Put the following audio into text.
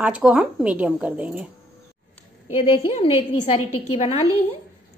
आंच को हम मीडियम कर देंगे। ये देखिए हमने इतनी सारी टिक्की बना ली है।